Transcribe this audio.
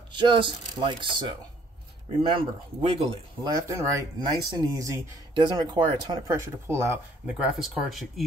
Just like so. Remember, wiggle it left and right, nice and easy. Doesn't require a ton of pressure to pull out, and the graphics card should